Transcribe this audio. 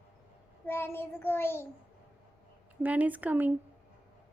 Van is going. Van is coming.